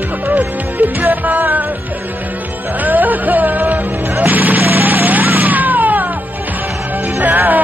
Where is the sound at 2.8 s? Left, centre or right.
Right.